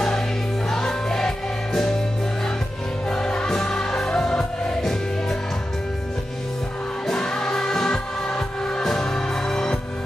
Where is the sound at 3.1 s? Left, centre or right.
Centre.